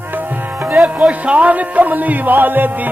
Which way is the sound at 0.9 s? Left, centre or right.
Right.